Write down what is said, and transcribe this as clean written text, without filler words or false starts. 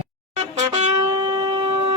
(no speech)